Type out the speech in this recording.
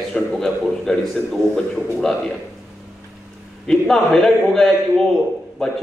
Accident हो गया, Porsche गाड़ी से दो बच्चों को उड़ा दिया। इतना हाईलाइट हो गया कि वो बच्चे।